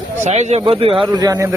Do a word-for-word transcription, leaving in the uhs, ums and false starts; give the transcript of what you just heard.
Size બધું સારું છે આની અંદર.